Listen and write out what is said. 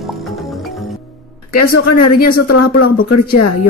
Keesokan harinya setelah pulang bekerja,